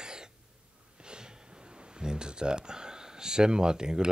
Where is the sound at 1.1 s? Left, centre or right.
Centre.